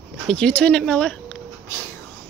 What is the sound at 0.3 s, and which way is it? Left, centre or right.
Speech, centre.